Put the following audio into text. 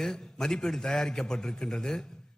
மதிப்பீடு தயாரிக்கப்பட்டிருக்கின்றது.